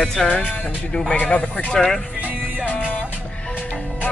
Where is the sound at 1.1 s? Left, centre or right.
Left.